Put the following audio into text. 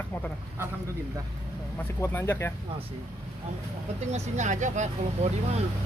Motornya? Alhamdulillah. Masih kuat nanjak ya? Masih. Yang penting mesinnya aja, Pak. Kalau body mah.